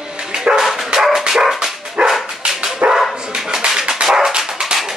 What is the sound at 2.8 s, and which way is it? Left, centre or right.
Dog, right.